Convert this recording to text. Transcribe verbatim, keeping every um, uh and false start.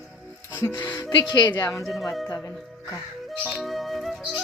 তুই খেয়ে যা, আমার জন্য বাড়তে হবে না, খা।